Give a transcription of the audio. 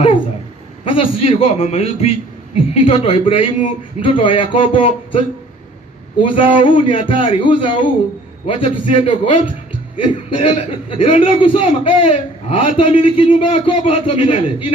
Sana. Sasa sijui ilikuwa mama yupi, mtoto wa Ibrahimu, mtoto wa Yakobo. Sasa uzao huu ni hatari, uzao huu wacha tusiende huko. Inaendelea kusoma. Hata miliki nyumba ya Yakobo hata milele.